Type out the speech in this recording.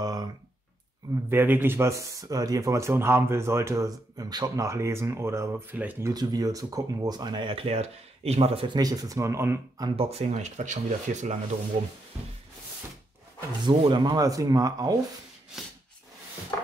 Wer wirklich was die Information haben will, sollte im Shop nachlesen oder vielleicht ein YouTube-Video zu gucken, wo es einer erklärt. Ich mache das jetzt nicht, es ist nur ein Unboxing und ich quatsch schon wieder viel zu lange drum rum. So, dann machen wir das Ding mal auf.